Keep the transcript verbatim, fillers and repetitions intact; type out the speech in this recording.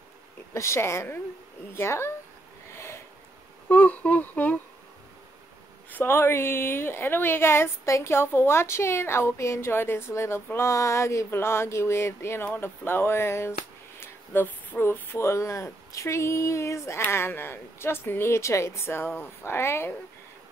The Shen, yeah. Sorry. Anyway, guys, thank y'all for watching. I hope you enjoyed this little vlog, vloggy with, you know, the flowers, the fruitful trees, and just nature itself. All right.